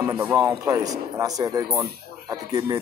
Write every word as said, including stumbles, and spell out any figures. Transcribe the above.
In the wrong place. And I said they're going to have to give me a